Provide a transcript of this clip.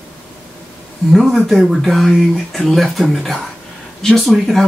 knew that they were dying and left them to die, just so he could have